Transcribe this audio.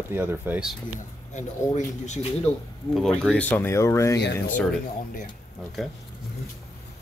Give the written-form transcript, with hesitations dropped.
The other face. Yeah, and the O-ring, you see the little Put a little grease on the O-ring and insert it on there. Okay.